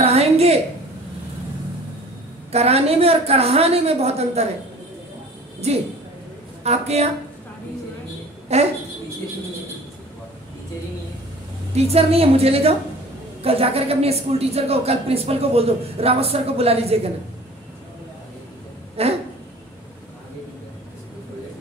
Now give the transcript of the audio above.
कराएंगे। कराने में और कढ़ाने में बहुत अंतर है जी। आपके यहाँ है टीचर नहीं है, मुझे ले जाओ कल जाकर के अपने स्कूल टीचर को, कल प्रिंसिपल को बोल दो रावत सर को बुला लीजिए कहना है।